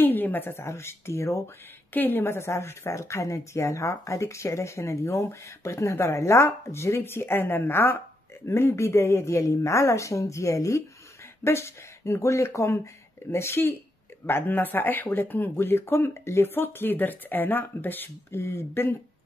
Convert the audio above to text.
اللي ما تتعرفش ديرو، كاين اللي ما تتعرفش تفعل القناة ديالها. هذاك الشيء علاش أنا اليوم بغيت نهضر على تجربتي أنا من البداية ديالي مع la chaîne ديالي، باش نقول لكم ماشي بعض النصائح، ولكن نقول لكم les fautes اللي درت أنا باش البنت.